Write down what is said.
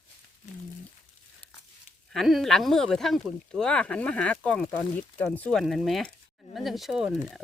หันหลังมือไปทางผุนตัว หันมาหากล้องตอนหยิบตอนส่วนนั่นแหมมันจังโชน